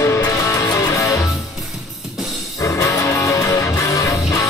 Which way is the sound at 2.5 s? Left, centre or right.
Left.